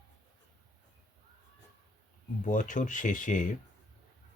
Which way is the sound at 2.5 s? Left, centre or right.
Left.